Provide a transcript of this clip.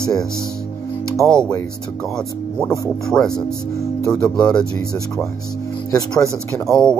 Access always to God's wonderful presence through the blood of Jesus Christ. His presence can always